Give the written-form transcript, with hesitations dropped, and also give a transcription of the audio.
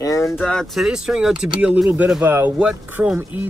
And today's turning out to be a little bit of a what ChromE